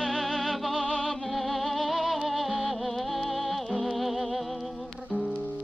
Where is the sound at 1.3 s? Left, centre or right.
Centre.